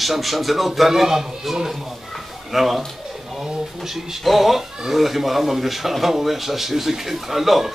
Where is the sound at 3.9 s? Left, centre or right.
Centre.